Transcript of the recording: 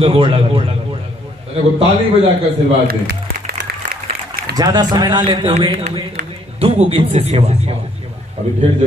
के गोड़ लगा। एगो ताली बजा के आशीर्वाद दें। ज्यादा समय ना लेते हुए दू गो गीत से सेवा। अभी ढेर।